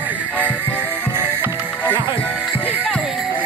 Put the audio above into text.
No. Keep going.